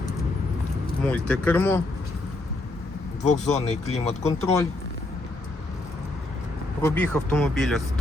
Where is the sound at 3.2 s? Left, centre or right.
Centre.